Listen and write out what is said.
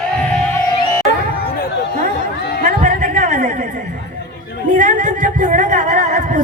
हा? मला परत एकदा आवाज ऐकायचा आहे. निदान तुमच्या पूर्ण गावाला आवाज.